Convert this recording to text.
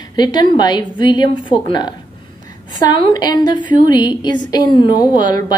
Written by William Faulkner. Sound and the Fury is a novel by